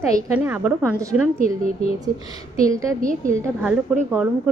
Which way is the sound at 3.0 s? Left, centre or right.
Right.